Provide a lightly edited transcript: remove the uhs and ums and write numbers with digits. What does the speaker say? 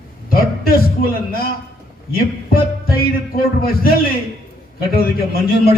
ದೊಡ್ಡ ಸ್ಕೂಲನ್ನ 25 ಕೋಟಿ ರೂಪಾಯಿದಲ್ಲಿ ಕಟ್ಟೋದಕ್ಕೆ ಮಂಜೂರು ಮಾಡಿ.